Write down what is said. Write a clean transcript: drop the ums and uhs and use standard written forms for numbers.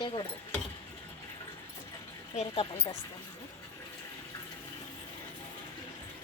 చేయకూడదు. వేరే తప్పలు తెస్తాను.